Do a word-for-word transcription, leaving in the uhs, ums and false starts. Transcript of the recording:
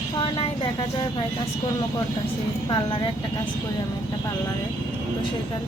হয় নাই, দেখা যায় ভাই, কাজকর্ম করতেছি, পার্লারে একটা কাজ করি আমি একটা পার্লারে, তো সেখান।